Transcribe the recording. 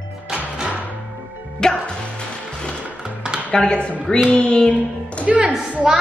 Go. Got to get some green. You're doing slime.